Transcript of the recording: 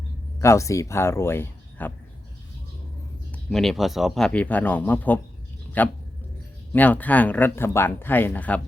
94 พารวยครับ มื้อนี้พศพาพี่พาน้องมาพบกับ แนวทางรัฐบาลไทยนะครับ